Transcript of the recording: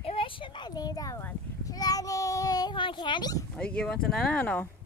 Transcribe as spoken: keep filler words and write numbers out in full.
What should I name that one? Should I name one Candy? Are you give one to Nana or no?